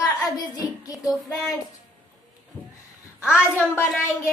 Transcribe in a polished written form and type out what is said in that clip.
अभिजीत की। तो फ्रेंड्स, आज हम बनाएंगे।